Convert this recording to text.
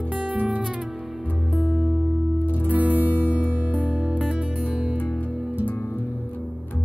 (no speech)